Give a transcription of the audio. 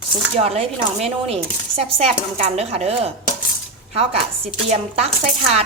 สุดยอดเลยพี่น้องเมนูนี่แซ่บๆนำกันเด้อค่ะเด้อ เฮากะสิเตรียมตักใส่ถาด